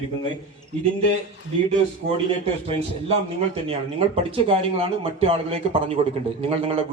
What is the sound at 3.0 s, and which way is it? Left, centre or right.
Speech, right.